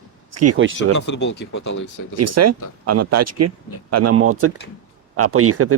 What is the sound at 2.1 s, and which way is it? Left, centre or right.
Speech, right.